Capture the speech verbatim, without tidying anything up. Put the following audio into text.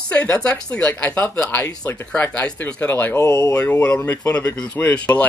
Say that's actually like, I thought the ice, like the cracked ice thing was kind of like, oh, like, oh, I'm gonna make fun of it because it's Wish. But like,